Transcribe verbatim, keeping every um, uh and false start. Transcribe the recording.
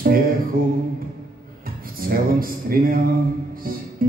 Успеху в целом стремясь.